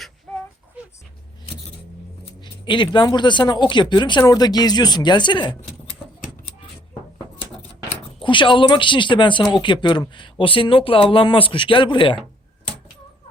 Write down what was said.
Elif, ben burada sana ok yapıyorum. Sen orada geziyorsun. Gelsene. Kuş avlamak için işte ben sana ok yapıyorum. O senin okla avlanmaz kuş. Gel buraya.